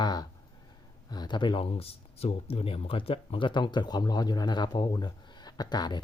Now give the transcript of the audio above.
ถ้าไปลองสูบดูเนี่ยมันก็ต้องเกิดความร้อนอยู่แล้วนะครับ เพราะว่าอากาศเนี่ย